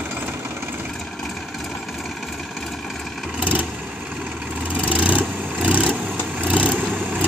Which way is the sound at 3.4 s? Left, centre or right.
Right.